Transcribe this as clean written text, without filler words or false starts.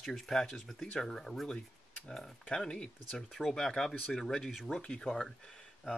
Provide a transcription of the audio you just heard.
Year's patches, but these are really kind of neat. It's a throwback, obviously, to Reggie's rookie card.